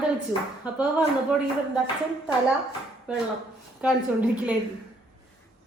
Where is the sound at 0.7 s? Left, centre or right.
Centre.